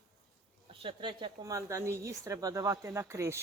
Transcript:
А ще третя команда не їсть, треба давати на криші.